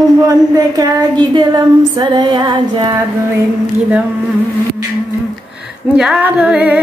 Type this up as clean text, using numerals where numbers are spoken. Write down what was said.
Bonde ka gidelam sadaya jaadoren gidam. Jaadoren.